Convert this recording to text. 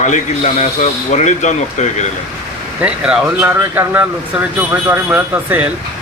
बालेकिल्ला नाही असं वरळीत जाऊन वक्तव्य केलेलं आहे. नाही, राहुल नार्वेकरांना लोकसभेची उमेदवारी मिळत असेल.